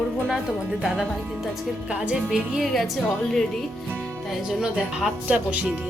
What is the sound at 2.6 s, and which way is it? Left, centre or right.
Speech, centre.